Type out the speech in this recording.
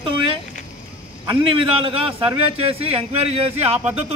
అన్ని విధాలుగా సర్వే చేసి ఎంక్వైరీ చేసి ఆ పద్ధతులు.